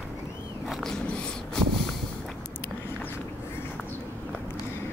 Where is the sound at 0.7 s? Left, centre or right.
Centre.